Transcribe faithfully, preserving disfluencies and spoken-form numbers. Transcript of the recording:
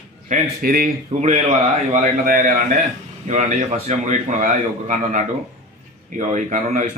Friends, ఇది చూపుడు వేలు వల. ఇవాళ ఎట్లా తయారు చేయాలంటే చూడండి, ఫస్ట్ ముడి పెట్టుకున్నాం కదా, ఇది ఒక కన్ను అన్నట్టు. ఇగో ఈ కన్ను ఉన్న.